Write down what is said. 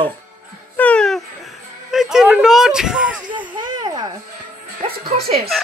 I did not. Part of the hair. You have to cut it.